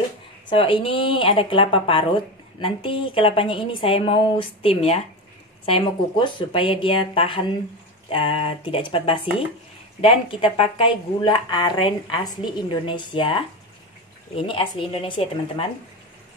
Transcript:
So, ini ada kelapa parut. Nanti kelapanya ini saya mau steam ya. Saya mau kukus supaya dia tahan, tidak cepat basi. Dan kita pakai gula aren asli Indonesia. Ini asli Indonesia, teman-teman.